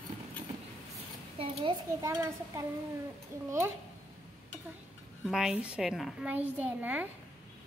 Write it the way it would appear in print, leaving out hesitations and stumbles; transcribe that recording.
Terus kita masukkan ini apa? Maizena. Maizena.